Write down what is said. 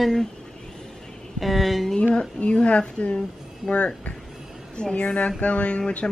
And you have to work, so you're not going, which I'm